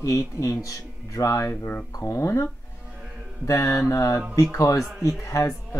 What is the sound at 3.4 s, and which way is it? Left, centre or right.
A man's voice, left.